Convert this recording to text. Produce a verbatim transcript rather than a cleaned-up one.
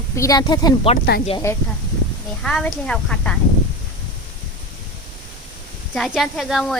પીરા the ને પડતા જાય હેઠા ને હાવ એટલે હાવ ખાટા હે. જાજા the ગામ.